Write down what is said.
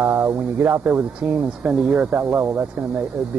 When you get out there with a team and spend a year at that level, that's going to be